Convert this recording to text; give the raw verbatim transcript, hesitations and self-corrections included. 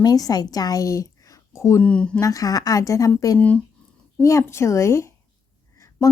ไม่ใส่ใจ คุณนะคะ อาจจะทำเป็น เงียบเฉย